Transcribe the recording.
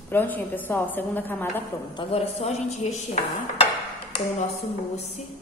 Prontinho, pessoal, segunda camada pronta. Agora é só a gente rechear com o nosso mousse.